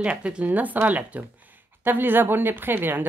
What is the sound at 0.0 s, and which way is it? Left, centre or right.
Speech, centre.